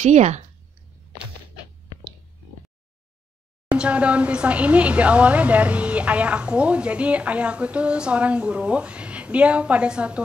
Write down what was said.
Cincau daun pisang ini ide awalnya dari ayah aku. Jadi ayah aku itu seorang guru. Dia pada suatu